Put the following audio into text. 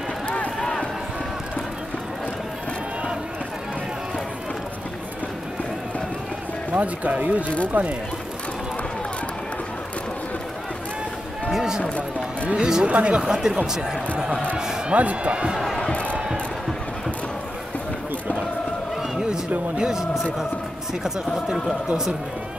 マジかよ、ユージ動かねえ。ユージの場合はユージの金がかかってるかもしれないから。マジか。ユージの生活がかかってるからどうするんだよ。